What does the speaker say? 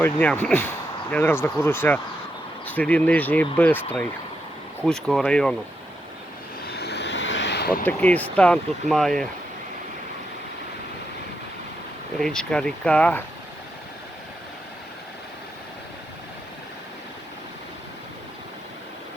Дня. Я зараз знаходжуся в селі Нижній Бистрий Хустського району. От такий стан тут має річка Ріка.